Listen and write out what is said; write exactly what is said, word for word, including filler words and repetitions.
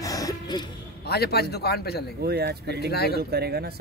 आज पाँच दुकान पे चलेंगे वो आज फील्डिंग जो जो करेगा ना।